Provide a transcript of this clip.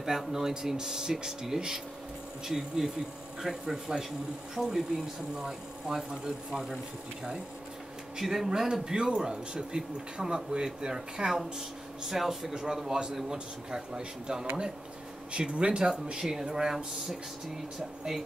About 1960-ish, which if you correct for inflation would have probably been something like 500, 550k. She then ran a bureau so people would come up with their accounts, sales figures or otherwise, and they wanted some calculation done on it. She'd rent out the machine at around 60 to